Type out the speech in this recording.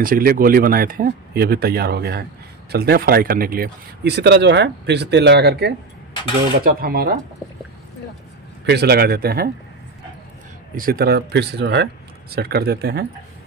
के लिए गोली बनाए थे, ये भी तैयार हो गया है। चलते हैं फ्राई करने के लिए। इसी तरह जो है फिर से तेल लगा करके जो बचा था हमारा फिर से लगा देते हैं। इसी तरह फिर से जो है सेट कर देते हैं।